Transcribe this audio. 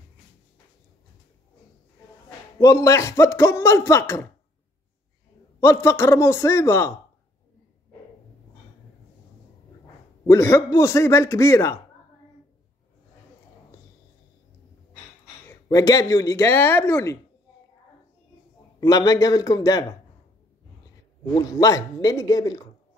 والله يحفظكم من الفقر، والفقر مصيبة، والحب مصيبة الكبيرة. وقابلوني قابلوني، والله ما نقابلكم دابا، والله ما نقابلكم.